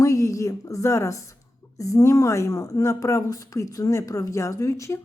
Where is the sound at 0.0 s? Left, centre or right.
Left.